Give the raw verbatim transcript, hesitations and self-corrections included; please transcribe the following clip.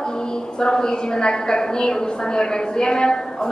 I co roku jeździmy na kilka dni, również sami organizujemy.